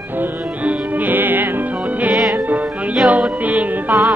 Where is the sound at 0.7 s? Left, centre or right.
Right.